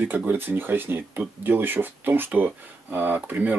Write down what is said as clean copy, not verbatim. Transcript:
Как говорится, нехай с ней. Тут дело еще в том, что, к примеру,